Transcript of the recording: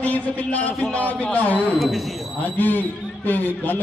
بلا، بلا، بلا ہو۔ ہاں جی، تے گل۔